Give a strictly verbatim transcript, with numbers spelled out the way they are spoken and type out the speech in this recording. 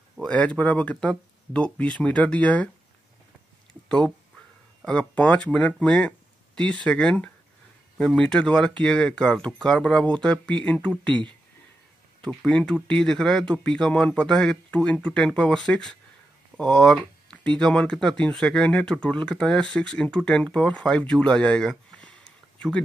और एच बराबर कितना दो बीस मीटर दिया है। तो अगर पाँच मिनट में तीस सेकेंड में मीटर द्वारा किया गया कार्य, तो कार्य बराबर होता है P into T. तो P into T दिख रहा है, तो P का मान पता है कि two into ten power six और T का मान कितना तीन सेकेंड है, तो टोटल कितना आया six into ten power five joule आ जाएगा। चूँकि।